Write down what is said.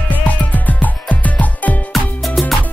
(no speech)